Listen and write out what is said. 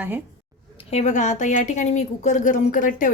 आहे. हे बघा, आता या ठिकाणी मी कुकर गरम करत ठेवले.